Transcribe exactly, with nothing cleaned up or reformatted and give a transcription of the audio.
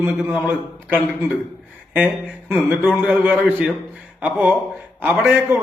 നിൽക്കുന്നത് നമ്മൾ കണ്ടിട്ടുണ്ട്. ഏഹ് നിന്നിട്ടുകൊണ്ട് അത് വേറെ വിഷയം. അപ്പോ അവിടെയൊക്കെ.